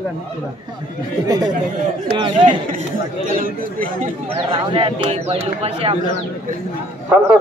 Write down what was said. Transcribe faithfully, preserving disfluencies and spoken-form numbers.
Santosh.